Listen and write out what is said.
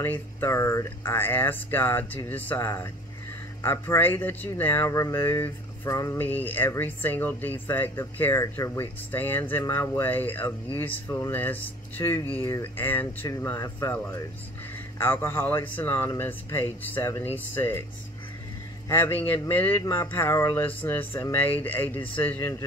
23rd, I ask God to decide. I pray that you now remove from me every single defect of character which stands in my way of usefulness to you and to my fellows. Alcoholics Anonymous, page 76. Having admitted my powerlessness and made a decision to